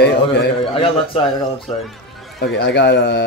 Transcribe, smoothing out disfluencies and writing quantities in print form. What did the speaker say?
Okay. I got left side. I got left side. Okay, I got.